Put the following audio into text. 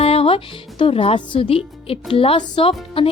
હોય તો રાત સુધી એટલા સોફ્ટ અને